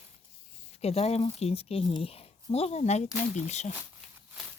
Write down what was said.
Вкидаємо кінський гній. Можна навіть на більше.